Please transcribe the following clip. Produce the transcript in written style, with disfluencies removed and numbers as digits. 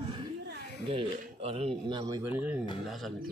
Dia orang nama iban ini dasar itu.